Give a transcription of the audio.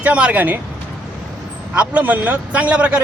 मार्गाने आपलं म्हणणं चांगल्या प्रकारे.